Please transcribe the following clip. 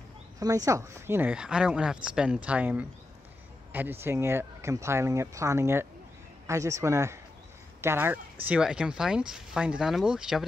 For myself, you know, I don't want to have to spend time editing it, compiling it, planning it. I just want to get out, see what I can find, find an animal, shove it.